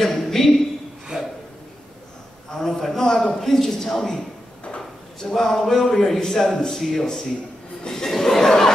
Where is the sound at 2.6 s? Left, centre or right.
Centre.